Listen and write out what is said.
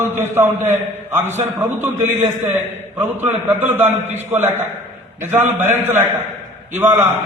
చేస్తా ఉంటే ఆ విషయాన్ని ప్రభుత్వం తెలియజేస్తే ప్రభుత్వంలోని పెద్దలు దాన్ని తీసుకోలేక, నిజాలను భరించలేక ఇవాళ.